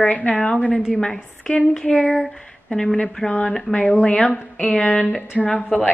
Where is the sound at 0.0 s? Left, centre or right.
Left.